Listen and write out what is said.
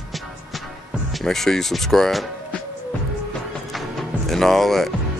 Make sure you subscribe and all that.